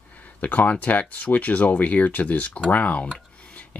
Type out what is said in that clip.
The contact switches over here to this ground.